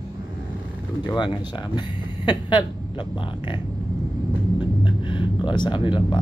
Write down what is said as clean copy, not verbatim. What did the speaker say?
ลุงจะว่าไงสาม ลำบากไง ข้อสามนี่ลำบาก